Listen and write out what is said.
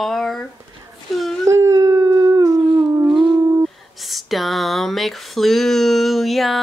Flu. Stomach flu,